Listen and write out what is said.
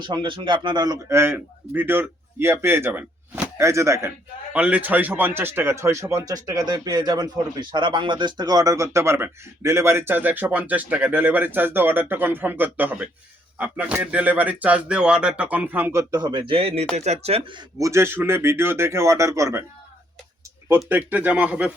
সঙ্গে সঙ্গে আপনারা ভিডিওর ইয়ে পেয়ে যাবেন। এই যে দেখেন, অনলি 650 টাকা, 650 টাকাতে পেয়ে যাবেন 4 পিস। সারা বাংলাদেশ থেকে অর্ডার করতে পারবেন। ডেলিভারি চার্জ 150 টাকা। ডেলিভারি চার্জ দিয়ে অর্ডারটা কনফার্ম করতে হবে আপনাকে। ডেলিভারি চার্জ দিয়ে অর্ডারটা কনফার্ম করতে হবে। যে নিতে চাচ্ছেন বুঝে শুনে ভিডিও দেখে অর্ডার করবেন। প্রত্যেকটা জামা হবে।